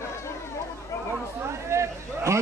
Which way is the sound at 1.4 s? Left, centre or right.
Right.